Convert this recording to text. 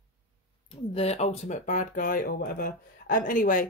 The ultimate bad guy or whatever. Anyway.